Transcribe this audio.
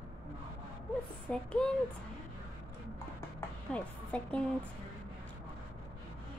Wait a second. Wait a second.